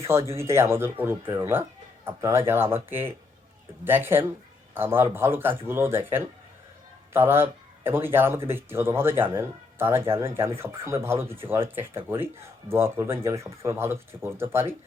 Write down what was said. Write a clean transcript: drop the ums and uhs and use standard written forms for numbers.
সহযোগিতাই আমাদের অনুপ্রেরণা। আপনারা যারা আমাকে দেখেন, আমার ভালো কাজগুলোও দেখেন, তারা এবং যারা আমাকে ব্যক্তিগতভাবে জানেন তারা জানেন যে আমি সবসময় ভালো কিছু করার চেষ্টা করি। দোয়া করবেন যেন সবসময় ভালো কিছু করতে পারি।